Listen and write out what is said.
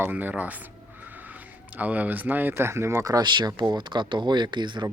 Не раз. Але ви знаєте, нема кращого поводка того, який зробив.